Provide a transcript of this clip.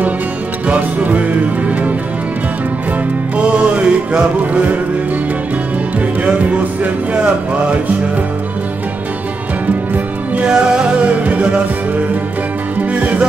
Passo livre. Oi, Cabo Verde, minha angústia, minha paixão, minha vida nasceu.